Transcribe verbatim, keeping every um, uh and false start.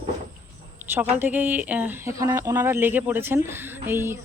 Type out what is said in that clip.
সকাল থেকেই এখানে ওনারা লেগে পড়েছেন এই।